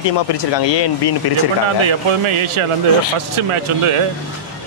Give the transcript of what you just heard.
டீமாக பிரிச்சிருக்காங்க, A and பின்னு பிரிச்சிருக்காங்க. எப்படின்னா வந்து எப்போதுமே ஏசியாவில் வந்து ஃபர்ஸ்ட் மேட்ச் வந்து.